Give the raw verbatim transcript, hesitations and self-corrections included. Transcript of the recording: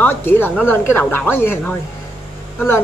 Nó chỉ là nó lên cái đầu đỏ như thế này thôi, nó lên.